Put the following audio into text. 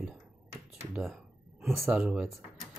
Вот сюда насаживается.